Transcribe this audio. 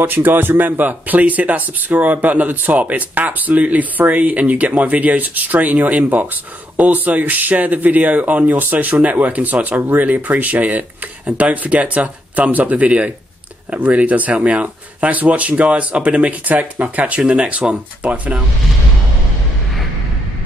Watching, guys. Remember, please hit that subscribe button at the top. It's absolutely free and you get my videos straight in your inbox. Also, share the video on your social networking sites. I really appreciate it. And don't forget to thumbs up the video. That really does help me out. Thanks for watching, guys. I've been a Mickey Tech and I'll catch you in the next one. Bye for now.